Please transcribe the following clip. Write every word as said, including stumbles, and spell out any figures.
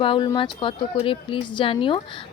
বাউল মাছ কত করে প্লিজ জানিও।